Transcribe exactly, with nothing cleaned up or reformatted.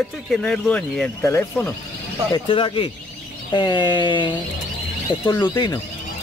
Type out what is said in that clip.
Este quién es el dueño y el teléfono. Este de aquí. Eh, esto es lutino.